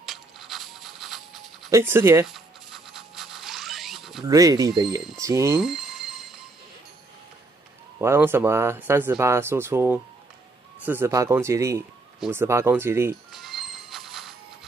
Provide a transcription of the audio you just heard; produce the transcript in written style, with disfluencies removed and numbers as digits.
哎，磁铁，锐利的眼睛。我要用什么啊？38输出，48攻击力，58攻击力。